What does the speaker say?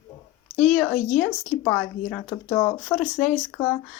І є сліпа віра, тобто фарисейська.